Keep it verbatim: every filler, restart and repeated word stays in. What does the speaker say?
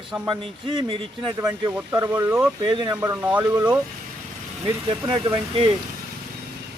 సంబంధించి మీరు ఇచ్చినటువంటి ఉత్తర్వుల్లో పేజీ నెంబరు నాలుగులో మీరు చెప్పినటువంటి.